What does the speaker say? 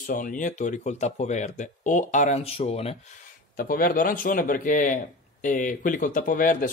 Sono gli iniettori col tappo verde o arancione. Tappo verde o arancione perché quelli col tappo verde